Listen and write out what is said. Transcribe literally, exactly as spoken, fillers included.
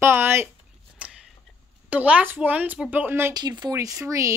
But the last ones were built in nineteen forty-three.